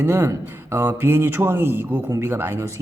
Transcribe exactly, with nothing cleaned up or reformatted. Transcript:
는 어, 비엔이 초항이 이고 공비가 마이너스.